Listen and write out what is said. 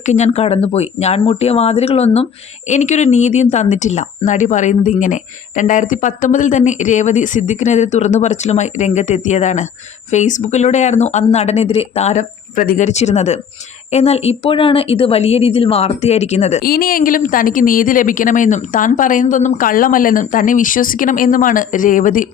ഞാൻ കടന്നുപോയി. ഞാൻ മുട്ടിയ വാതിലുകളൊന്നും എനിക്കൊരു നീതിയും തന്നിട്ടില്ല. നടി പറയുന്നത് ഇങ്ങനെ. 2019 തന്നെ രേവതി സിദ്ദിഖിനെതിരെ തുറന്നു പറച്ചിലുമായി രംഗത്തെത്തിയതാണ്. ഫേസ്ബുക്കിലൂടെയായിരുന്നു അന്ന് നടനെതിരെ താരം പ്രതികരിച്ചിരുന്നത്. എന്നാൽ ഇപ്പോഴാണ് ഇത് വലിയ രീതിയിൽ വാർത്തയായിരിക്കുന്നത്. ഇനിയെങ്കിലും തനിക്ക് നീതി ലഭിക്കണമെന്നും താൻ പറയുന്നതൊന്നും കള്ളമല്ലെന്നും തന്നെ വിശ്വസിക്കണം എന്നുമാണ് രേവതി.